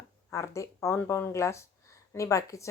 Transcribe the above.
अर्धे पाऊण पाऊण ग्लास आणि बाकीचं.